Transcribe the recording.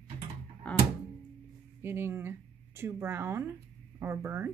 getting too brown or burnt.